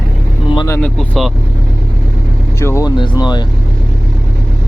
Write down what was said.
Ну, мене не куса. Чого, не знаю.